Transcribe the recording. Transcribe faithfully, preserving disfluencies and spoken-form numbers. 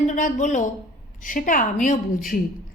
রবীন্দ্রনাথ বলল, সেটা আমিও বুঝি।